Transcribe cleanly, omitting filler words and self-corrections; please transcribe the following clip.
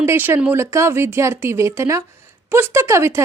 Foundation ಮೂಲಕ ವಿದ್ಯಾರ್ಥಿ ವೇತನ, ಪುಸ್ತಕ ವಿತರಣೆ.